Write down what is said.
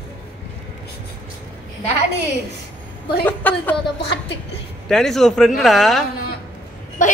Daddy பயப்படுது அதை பார்த்து. Danish உன் ஃப்ரெண்டுடா.